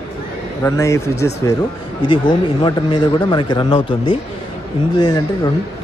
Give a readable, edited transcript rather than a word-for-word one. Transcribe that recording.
Run అయ్యే fridges వేరు. ఇది హోమ్ ఇన్వర్టర్ మీద కూడా మనకి రన్ అవుతుంది. ఇందులో ఏంటంటే రెండు.